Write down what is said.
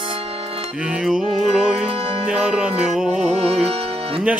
Jūroj neramioj. Ne.